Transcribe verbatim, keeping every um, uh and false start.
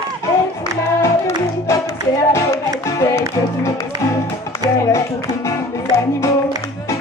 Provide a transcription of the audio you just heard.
Et tu m'as venu, toi que c'est la forêt qui fait que tu respires. J'aimerais pour tous les animaux.